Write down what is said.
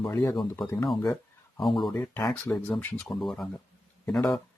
வழியாக வந்து பார்த்தீங்கன்னா அவங்க அவங்களுடைய டேக்ஸில் எக்ஸம்ஷன்ஸ் கொண்டு வராங்க. என்னடா